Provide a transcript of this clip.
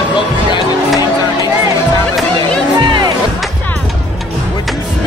Both of you guys at the same time. What time of the day? Would you